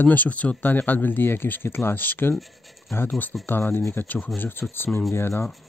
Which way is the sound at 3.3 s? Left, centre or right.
Centre.